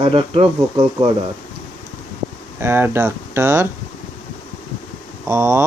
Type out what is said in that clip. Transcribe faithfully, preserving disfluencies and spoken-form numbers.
Adductor of vocal cord R adductor of.